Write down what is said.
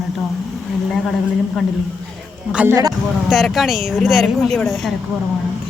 കേട്ടോ. എല്ലാ കടകളിലും കണ്ടില്ലേ, മൊത്തം അല്ലടാ, തിരക്ക് കുറവാണ്. തിരക്കാണേ, ഒരു തിരക്കുമില്ല ഇവിടെ. തിരക്ക് കുറവാണ്.